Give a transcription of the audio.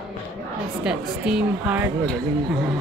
That's that steam heart.